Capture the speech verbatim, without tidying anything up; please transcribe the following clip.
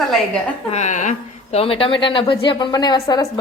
લાગ્યા. હા, તો અમે ટમેટાના ભજીયા પણ બનાવ્યા, સરસ.